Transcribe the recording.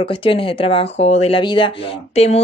Cuestiones de trabajo o de la vida, te